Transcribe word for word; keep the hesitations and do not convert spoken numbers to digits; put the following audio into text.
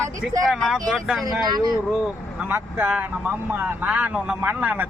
ಚಿಕ್ಕಣ್ಣ, ದೊಡ್ಡಣ್ಣ, ಇವರು ನಮ್ಮ ಅಕ್ಕ, ನಮ್ಮ ಅಮ್ಮ, ನಾನು, ನಮ್ಮ ಅಣ್ಣ.